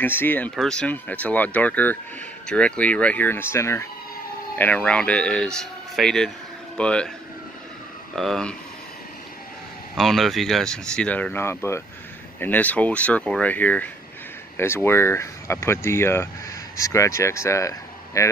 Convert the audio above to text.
Can see it in person. It's a lot darker directly right here in the center, and around it is faded, but I don't know if you guys can see that or not, but in this whole circle right here is where I put the ScratchX at. And it